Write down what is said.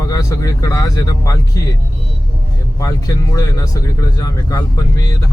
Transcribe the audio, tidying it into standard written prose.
बघा, सगळीकडे आज आहे ना पालखी आहे. हे पालखींमुळे आहे ना सगळीकडे जाम आहे. काल पण मी